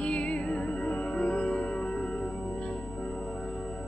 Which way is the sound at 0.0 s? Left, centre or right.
Left.